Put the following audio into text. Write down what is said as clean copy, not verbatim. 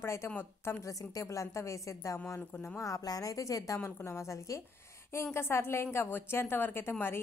ఇప్పుడైతే మొత్తం dressing table అంతా వేసేద్దాము అనుకున్నాము. ఆ ప్లాన్ అయితే చేద్దాం అనుకున్నాము అసలుకి. ఇంకా సర్లే ఇంకా వచ్చేంత వరకు అయితే మరీ.